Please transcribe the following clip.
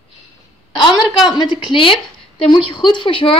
De andere kant met de clip, daar moet je goed voor zorgen.